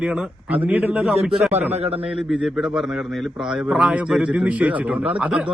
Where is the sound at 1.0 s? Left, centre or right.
Centre.